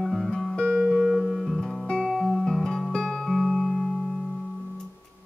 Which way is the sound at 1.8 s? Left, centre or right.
Centre.